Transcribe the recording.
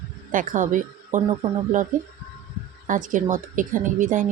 দেখা হবে অন্য কোনো ব্লগে। আজকের মতো এখানেই বিদায়।